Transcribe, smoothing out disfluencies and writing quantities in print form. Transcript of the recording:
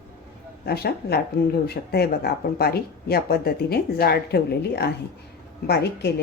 अशा लाटून घेऊ शकता. हे बघा, आपण पारी या पद्धतीने जाड ठेवलेली आहे, बारीक केले.